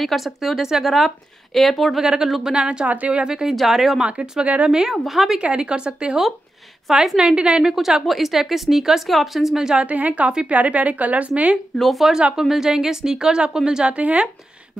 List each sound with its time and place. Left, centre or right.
0.0 s a woman's voice: centre
2.5 s a woman's voice: centre
3.5 s a woman's voice: centre
4.0 s a woman's voice: centre
5.4 s a woman's voice: right
6.9 s a woman's voice: centre
7.2 s a woman's voice: centre
7.7 s a woman's voice: centre
9.8 s a woman's voice: right
11.8 s a woman's voice: centre
12.1 s speech: centre
13.9 s a woman's voice: right